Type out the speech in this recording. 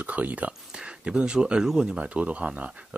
可以的。你不能说，如果你买多的话呢，